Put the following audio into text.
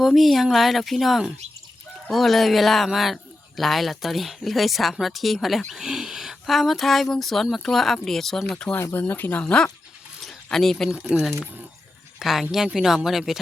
บ่มีหยังหลายแล้วพี่น้อง โอ้เลยเวลามาหลายแล้วตอนนี้ เลย3 นาทีมาแล้ว พามาทายเบิ่งสวนมักทั่วอัปเดตสวนมักทั่วให้เบิ่งเนาะพี่น้องเนาะ อันนี้เป็น ข้างเฮียนพี่น้องบ่ได้ไป